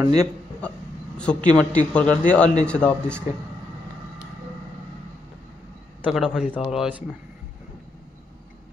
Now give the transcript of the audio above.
ये सूखी मट्टी ऊपर कर दी और नीचे दाब दी इसके, तगड़ा फजीता हो रहा है इसमें।